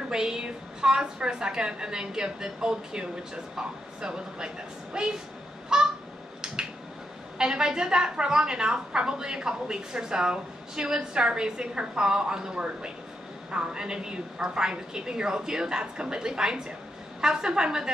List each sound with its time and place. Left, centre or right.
0.1 s a woman's voice: centre
5.7 s honk: centre
7.3 s a woman's voice: centre